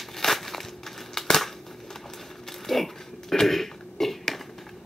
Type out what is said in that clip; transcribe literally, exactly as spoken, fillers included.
Damn.